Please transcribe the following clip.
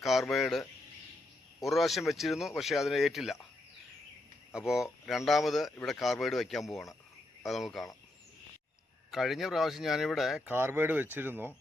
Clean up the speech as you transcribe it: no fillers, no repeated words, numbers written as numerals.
Carbide ഒരു പ്രാവശ്യം വെച്ചിരുന്നു, പക്ഷേ അതിന് ഏറ്റില്ല. അപ്പോൾ രണ്ടാമത് ഇവിടെ കാർബൈഡ് വയ്ക്കാൻ പോവാണ്. അത് നമുക്ക് കാണാം. കഴിഞ്ഞ പ്രാവശ്യം ഞാനിവിടെ കാർബൈഡ് വെച്ചിരുന്നു.